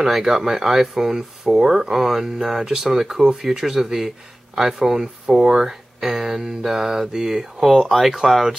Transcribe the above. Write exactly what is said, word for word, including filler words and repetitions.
And I got my iPhone four on uh, just some of the cool features of the iPhone four and uh, the whole iCloud.